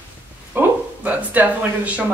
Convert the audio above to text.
Oh, that's definitely gonna show my